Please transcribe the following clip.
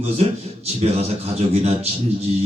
것을 집에 가서 가족이나 친지.